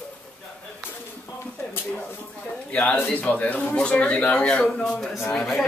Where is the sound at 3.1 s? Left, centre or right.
Left.